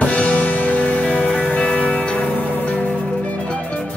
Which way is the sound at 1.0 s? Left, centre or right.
Centre.